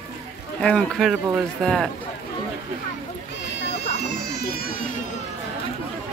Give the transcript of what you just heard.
How incredible is that?